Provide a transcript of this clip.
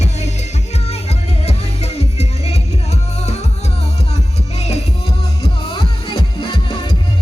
ยมันน้อยเอาเหลือจังเสียแรงรอ ได้พวกขอก็ยังหา